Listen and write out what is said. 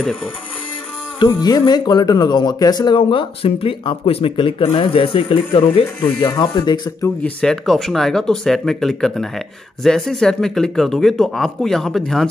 देखो तो ये मैं कॉलर टोन लगाऊंगा। कैसे लगाऊंगा, सिंपली आपको इसमें क्लिक करना है। जैसे ही क्लिक करोगे तो यहाँ पे देख सकते हो ये सेट का ऑप्शन आएगा, तो सेट में क्लिक कर देना है। जैसे ही सेट में क्लिक कर दोगे तो आपको यहाँ पे ध्यान